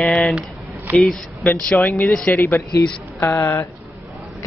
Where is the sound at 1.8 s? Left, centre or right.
Left.